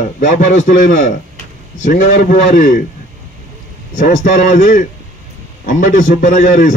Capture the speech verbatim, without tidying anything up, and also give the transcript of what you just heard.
వ్యాపారస్తులైన సింగవరపు వారి సంస్థానం అది. అంబటి సుబ్బన్న గారి.